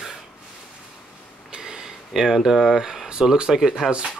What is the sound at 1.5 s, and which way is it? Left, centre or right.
Speech, centre.